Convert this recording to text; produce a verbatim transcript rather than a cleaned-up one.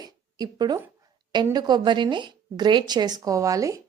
ఇప్పుడు ఎండు కొబ్బరిని గ్రేట్ చేసుకోవాలి.